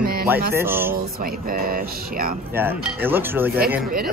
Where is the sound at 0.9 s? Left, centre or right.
Right.